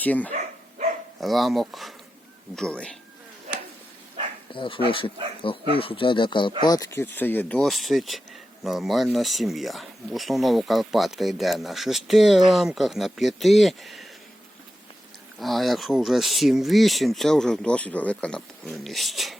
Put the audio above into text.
Рамок бджоли. Так що я рахую, що це для Карпатки це є досить нормальна сім'я. В основному Карпатка йде на 6 рамках, на 5. А якщо вже 7-8, це вже досить велика наповненість.